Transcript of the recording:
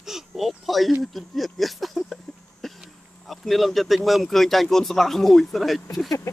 អូភ័យជនជាតិគេអត់គ្នាលំចិត្តតិចមើលមិនឃើញចាញ់កូនស្វាមួយស្រែក។